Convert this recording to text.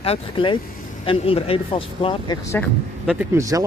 Uitgekleed en onder ede vast verklaard en gezegd dat ik mezelf.